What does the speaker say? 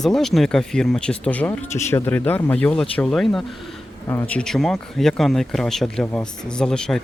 Залежно, яка фірма, чи Стожар, чи Щедрий Дар, Майола, чи Олейна, чи Чумак, яка найкраща для вас? Залишайте.